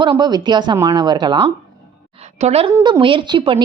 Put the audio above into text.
ரொம்ப வித்தியாசமானவர்களாம். தொடர்ந்து முயற்சி பண்ணி.